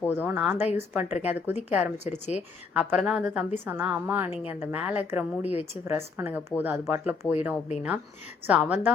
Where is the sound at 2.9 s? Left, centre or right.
Centre.